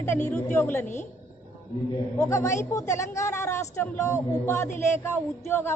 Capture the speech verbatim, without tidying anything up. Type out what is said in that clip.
అంటే నిరుద్యోగులని ఒకవైపు తెలంగాణ రాష్ట్రంలో ఉపాధి లేక ఉద్యోగ.